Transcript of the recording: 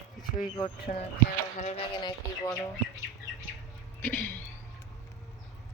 কিছুই করছো না কেন? ভালো লাগে না কি বলো?